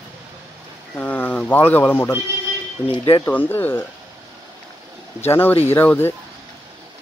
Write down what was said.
வாழ்க வளமுடன். இன்றைக்கி டேட் வந்து ஜனவரி 20.